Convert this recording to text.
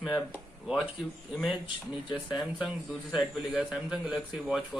में वॉच की इमेज, नीचे सैमसंग, दूसरी साइड पे लिखा है Samsung Galaxy watch.